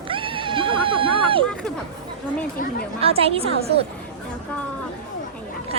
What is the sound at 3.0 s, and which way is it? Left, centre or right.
Speech, centre.